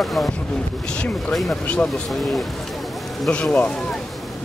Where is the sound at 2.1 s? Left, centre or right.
Centre.